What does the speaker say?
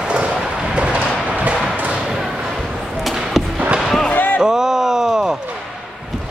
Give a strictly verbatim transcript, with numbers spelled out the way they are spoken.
Oh!